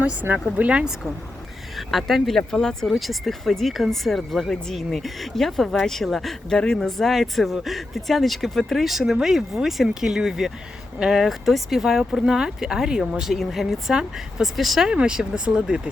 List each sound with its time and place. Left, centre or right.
0.0 s speech: right
1.7 s speech: centre
2.8 s speech: centre
11.3 s speech: centre
13.9 s speech: centre
14.5 s speech: centre
14.8 s speech: centre